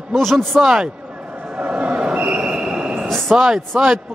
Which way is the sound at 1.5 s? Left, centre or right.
Right.